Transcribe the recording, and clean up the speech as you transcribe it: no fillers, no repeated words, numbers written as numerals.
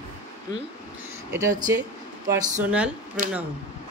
এটা হচ্ছে personal pronoun.